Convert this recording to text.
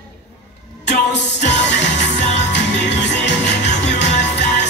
Don't stop, stop the music. We ride fast.